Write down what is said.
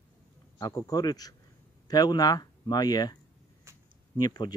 A kokorycz pełna ma je niepodzielną.